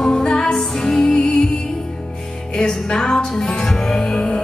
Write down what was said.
All I see is a mountain of pain.